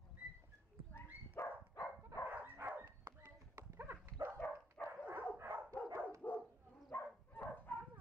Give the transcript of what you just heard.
Kom maar.